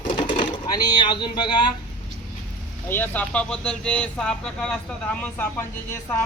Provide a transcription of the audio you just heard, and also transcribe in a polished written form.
आणि अजून बघा, या सापाबद्दल जे सहा प्रकार असतात, धामण सापांचे जे सहा.